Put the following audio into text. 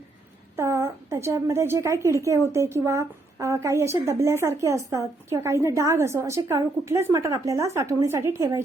तर त्याच्यामध्ये जे काही किडके होते किंवा काही असे दबल्यासारखे असतात किंवा काही डाग असो, असे कुठलेच मटर आपल्याला साठवणीसाठी ठेवायचे.